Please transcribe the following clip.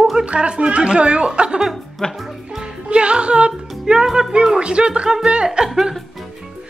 Хүүхэд гаргасны төлөө юу? Яагаад би хөгшрөөд байгаа юм бэ?